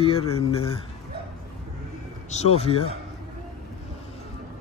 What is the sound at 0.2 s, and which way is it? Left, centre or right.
Speech, left.